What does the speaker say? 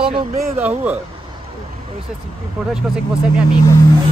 No meio da rua. Isso é importante que eu sei que você é minha amiga.